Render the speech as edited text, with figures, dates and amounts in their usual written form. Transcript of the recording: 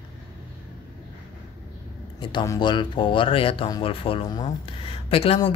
Ini tombol power ya, tombol volume. Baiklah,